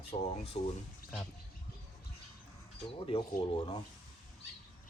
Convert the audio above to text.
20 ครับ โอ้เดี๋ยวโคโลเนาะ